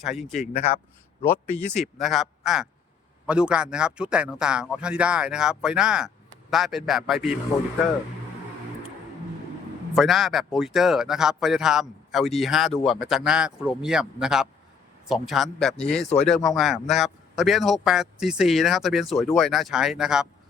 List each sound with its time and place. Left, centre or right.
0.0 s speech: centre
0.5 s speech: left
1.7 s speech: centre
9.9 s speech: centre